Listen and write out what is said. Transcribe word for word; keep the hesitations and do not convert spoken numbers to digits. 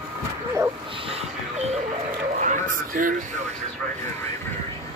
Skin.